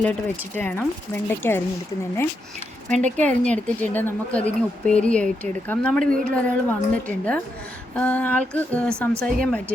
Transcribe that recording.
വെച്ചിട്ട് വേണം വെണ്ടയ്ക്ക അരിഞ്ഞെടുക്കുന്നതിന്. വെണ്ടയ്ക്ക അരിഞ്ഞെടുത്തിട്ടുണ്ട്. നമുക്കതിനി ഉപ്പേരിയായിട്ട് എടുക്കാം. നമ്മുടെ വീട്ടിലൊരാൾ വന്നിട്ടുണ്ട്. ആൾക്ക് സംസാരിക്കാൻ പറ്റില്ല.